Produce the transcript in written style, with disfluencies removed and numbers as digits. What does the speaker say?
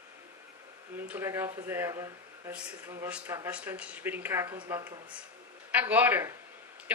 Muito legal fazer ela. Acho que vocês vão gostar bastante de brincar com os batons. Agora, eu